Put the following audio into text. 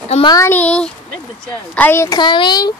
Amani, are you coming?